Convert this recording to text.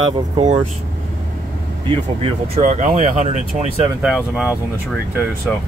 Of course. Beautiful, beautiful truck. Only 127,000 miles on this rig too, so.